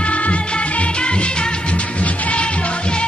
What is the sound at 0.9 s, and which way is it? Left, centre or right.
Music, left.